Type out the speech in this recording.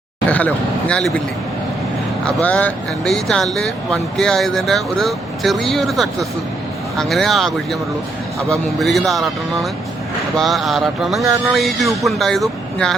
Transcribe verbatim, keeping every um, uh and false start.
Hello, ഞാൻ ലിബില്ലി. അപ്പോൾ എന്റെ ഈ channel one K ആയതിന്റെ ഒരു ചെറിയൊരു സക്സസ് അങ്ങനെ ആഘോഷിക്കാൻ പറ്റുള്ളൂ. അപ്പോൾ മുമ്പിലിരിക്കുന്ന ആറാട്ടെണ്ണാണ്. അപ്പോൾ ആ ആറാട്ടെണ്ണം കാരണമാണ് ഈ ഗ്രൂപ്പ് ഉണ്ടായതും ഞാൻ.